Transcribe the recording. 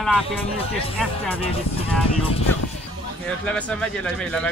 Átélniük, és ezt kell végigcsinálniuk. Mielőtt leveszem, vegyél egy mély levegőt.